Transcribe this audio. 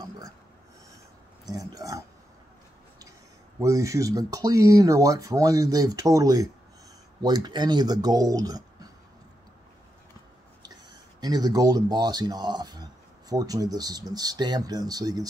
Number. And whether these shoes have been cleaned or what, for one thing, they've totally wiped any of the gold embossing off. Fortunately, this has been stamped in so you can